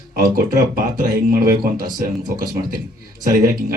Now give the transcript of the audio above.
ಅವ್ರು ಕೊಟ್ಟಿರೋ ಪಾತ್ರ ಹೆಂಗೆ ಮಾಡಬೇಕು ಅಂತ ಅಷ್ಟೇ ನಾನು ಫೋಕಸ್ ಮಾಡ್ತೀನಿ. ಸರ್, ಇದ್ಯಾಕೆ ಹಿಂಗೆ?